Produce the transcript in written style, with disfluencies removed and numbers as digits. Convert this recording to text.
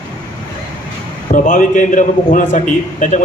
प्रभावी केंद्रप्रमुख होण्यासाठी त्याच्यामध्ये.